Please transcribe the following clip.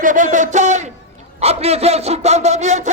বলতে চাই, আপনি যে সিদ্ধান্ত নিয়েছেন।